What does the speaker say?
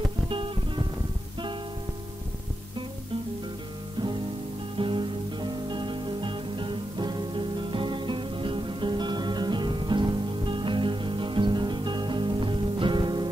(no speech)